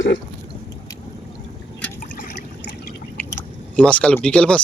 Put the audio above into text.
মাছ কাল বিকেল পাস।